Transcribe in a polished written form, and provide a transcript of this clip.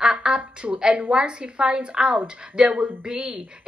are up to. And once he finds out, there will be